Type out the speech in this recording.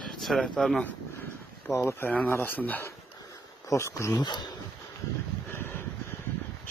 Çərəklərlə Bağlı Pəyənin arasında post qurulub.